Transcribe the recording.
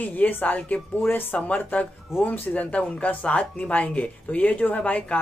ये साल के पूरे समर तक, होम सीजन तक उनका साथ निभाएंगे। तो ये जो है भाई।